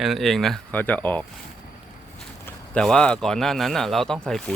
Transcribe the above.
ค่นั้นเองนะเขาจะออก แต่ว่าก่อนหน้านั้นอ่ะ เราต้องใส่ปุ๋ย